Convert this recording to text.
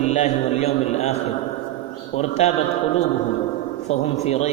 بالله واليوم الآخر وارتابت قلوبهم فهم في.